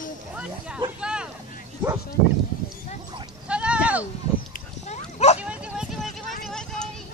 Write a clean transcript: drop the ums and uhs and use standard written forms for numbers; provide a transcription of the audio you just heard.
Good girl, go. Hello. Wizzy, wizzy, wizzy, wizzy, wizzy, wizzy.